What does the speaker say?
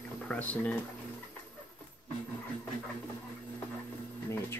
Compressing it. May